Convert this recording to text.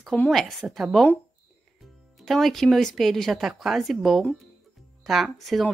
Como essa, tá bom? Então, aqui meu espelho já tá quase bom, tá? Vocês vão